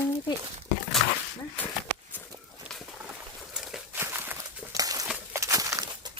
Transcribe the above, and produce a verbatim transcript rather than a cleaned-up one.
พี่ มา